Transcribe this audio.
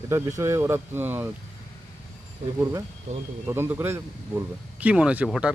এটা বিষয়ে ওরা ইয়ে করবে, তদন্ত করে বলবে। কি মনে হচ্ছে ভোটার?